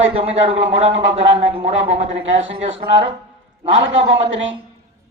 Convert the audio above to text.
9 అడుగుల 3 అంగుళాల దూరాన్ని మూడో బహుమతిని కైవసం చేసుకున్నారు. నాలుగో బహుమతిని